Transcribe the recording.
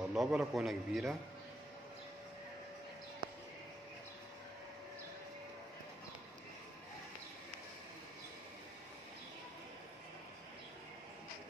الله. بلكونة كبيرة.